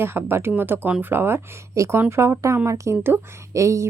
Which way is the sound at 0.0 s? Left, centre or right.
Right.